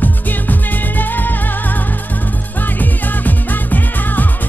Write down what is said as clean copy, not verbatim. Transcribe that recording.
Give me love right here, right now.